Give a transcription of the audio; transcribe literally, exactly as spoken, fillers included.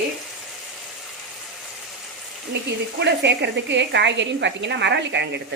இன்னைக்கு இது கூட சேர்க்கறதுக்கு காய்கறின்னு பார்த்தீங்கன்னா மரவள்ளி கிழங்கு எடுத்து.